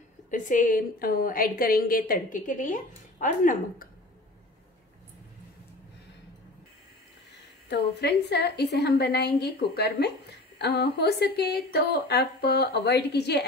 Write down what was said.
इसे ऐड करेंगे तड़के के लिए, और नमक। तो फ्रेंड्स, इसे हम बनाएंगे कुकर में। हो सके तो आप अवॉइड कीजिए।